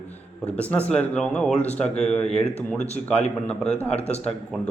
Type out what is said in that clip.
ஒரு பிஸ்னஸில் இருக்கிறவங்க ஓல்டு ஸ்டாக்கு எடுத்து முடித்து காலி பண்ண பிறகு தான் அடுத்த ஸ்டாக்கு கொண்டு.